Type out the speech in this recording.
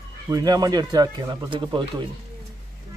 പുഴുങ്ങാൻ വേണ്ടി എടുത്ത ചക്കയാണ്, അപ്പോഴത്തേക്ക് പഴുത്തു പോയി.